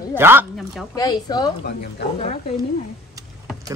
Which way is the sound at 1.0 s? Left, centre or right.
Centre.